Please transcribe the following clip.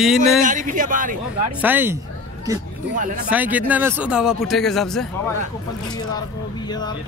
तीन। साईं, साईं, कितने में सौदा हुआ पुट्ठे के हिसाब से? 25,000 को, 20,000।